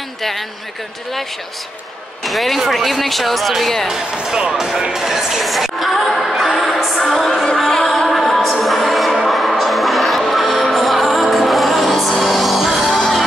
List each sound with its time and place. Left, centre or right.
2.2 s speech: centre
3.8 s speech: centre
8.1 s music: centre